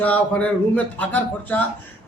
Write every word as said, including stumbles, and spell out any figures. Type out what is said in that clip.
ওখানে রুমে থাকার খরচা।